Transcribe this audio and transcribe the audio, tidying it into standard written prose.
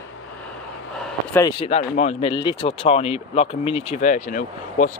Very sick. That reminds me a little tiny, like a miniature version of what's